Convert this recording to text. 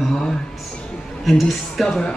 Hearts and discover.